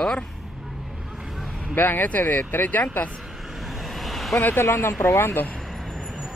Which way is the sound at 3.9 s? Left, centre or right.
Centre.